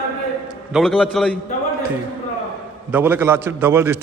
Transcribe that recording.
Double clutch والا جی۔ ٹھیک، double clutch, double.